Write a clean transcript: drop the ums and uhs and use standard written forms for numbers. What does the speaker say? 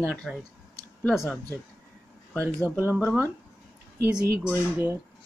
Not write plus object. For example, number 1, is he going there?